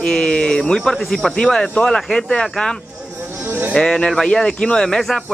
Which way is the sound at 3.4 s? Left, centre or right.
Right.